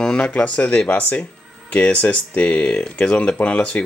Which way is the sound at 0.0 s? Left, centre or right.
Centre.